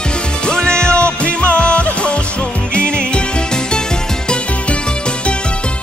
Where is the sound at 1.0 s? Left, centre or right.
Left.